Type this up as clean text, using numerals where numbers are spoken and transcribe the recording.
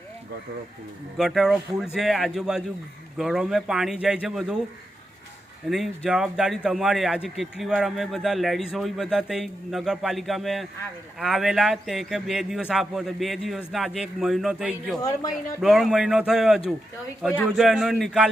ગટરો ફૂલ છે, આજુબાજુ ઘરોમાં પાણી જાય છે બધું. એની જવાબદારી તમારી. આજે કેટલી વાર અમે બધા લેડીસો બધા ત્યાં નગરપાલિકામાં આવેલા, તે કે 2 દિવસ આપો, તો 2 દિવસના આજે એક મહિનો થઈ ગયો, 1.5 મહિનો થયો, હજુ એનો નિકાલ.